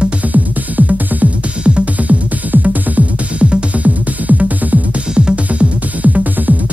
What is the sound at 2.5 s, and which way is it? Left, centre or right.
Music, right.